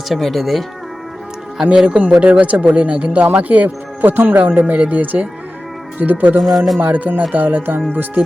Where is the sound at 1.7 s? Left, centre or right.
Right.